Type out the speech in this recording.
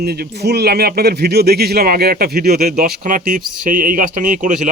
ফুল আমি আপনাদের ভিডিও দেখিয়েছিলাম আগের একটা ভিডিওতে, 10খানা টিপস সেই এই গাছটা নিয়ে করেছিলাম।